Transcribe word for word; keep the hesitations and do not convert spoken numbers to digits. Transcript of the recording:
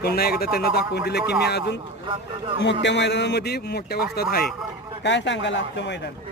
पुन्हा एकदा त्यांना दाखवून दिलं की मी अजून मोठ्या मैदानामध्ये मोठ्या वस्तात आहे. काय सांगाल आजचं मैदान?